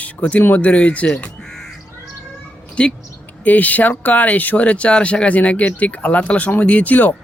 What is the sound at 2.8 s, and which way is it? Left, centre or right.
Speech, centre.